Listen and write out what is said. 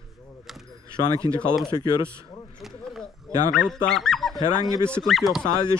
Şu an ikinci kalıbı söküyoruz. Yani kalıpta herhangi bir sıkıntı yok. Sadece